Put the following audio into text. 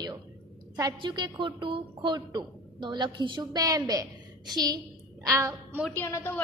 સાચું કે ખોટું? ખોટું. તો લખીશું 2 2. સી, આ મોટીઓનો તો.